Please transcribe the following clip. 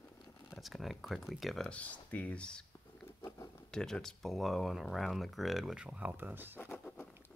That's going to quickly give us these digits below and around the grid, which will help us.